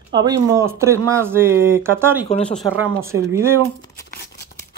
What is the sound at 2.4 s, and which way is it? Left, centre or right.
Speech, centre.